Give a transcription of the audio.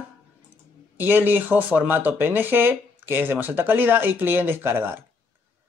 Y elijo formato PNG, que es de más alta calidad, y clic en descargar.